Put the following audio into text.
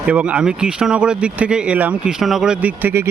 এবং আমি কৃষ্ণনগরের দিক থেকে এলাম। কৃষ্ণনগরের দিক থেকে।